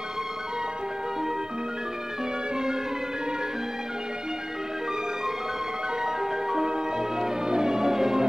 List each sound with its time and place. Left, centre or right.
6.0 s music: centre